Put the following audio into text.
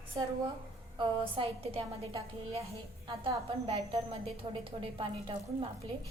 सर्व साहित्य त्यामध्ये टाकलेले आहे. आता आपण बॅटरमध्ये थोडे थोडे पाणी टाकून आपले.